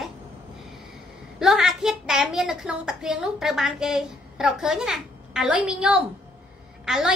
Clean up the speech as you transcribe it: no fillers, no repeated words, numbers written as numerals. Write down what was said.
លោហៈធាតុដែលមាននៅក្នុងទឹកភ្លៀងនោះត្រូវបានគេរកឃើញណា អាលុយមីញ៉ូម អាលុយ។